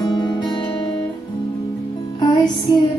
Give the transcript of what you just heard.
I skip.